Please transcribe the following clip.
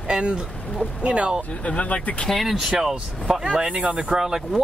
And, you know. And then like the cannon shells landing on the ground, like,